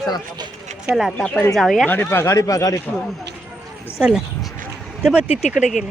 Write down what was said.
चला, आता आपण जाऊया. गाडी पा, गाडी पा, गाडी पा. चला, ते बघ, ती तिकडे गेले.